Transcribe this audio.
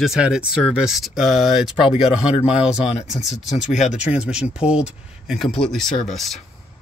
Just had it serviced. It's probably got 100 miles on it since we had the transmission pulled and completely serviced.